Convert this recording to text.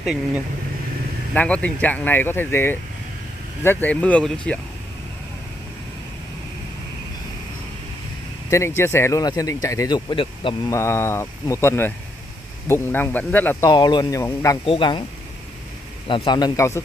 Đang có tình trạng này có thể rất dễ mưa của chú chị ạ. Thiên Định chia sẻ luôn là Thiên Định chạy thể dục mới được tầm một tuần rồi. Bụng đang vẫn rất là to luôn nhưng mà cũng đang cố gắng làm sao nâng cao sức.